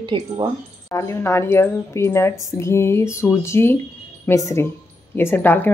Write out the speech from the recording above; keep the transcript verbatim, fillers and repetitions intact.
ठेकुआ डाली हूँ, नारियल, पीनट्स, घी, सूजी, मिश्री, ये सब डाल के।